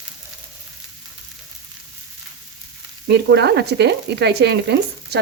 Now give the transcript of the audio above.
మీరు కూడా నచ్చితే ఇది ట్రై చేయండి ఫ్రెండ్స్.